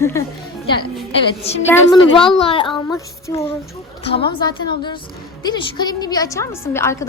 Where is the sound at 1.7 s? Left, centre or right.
Centre.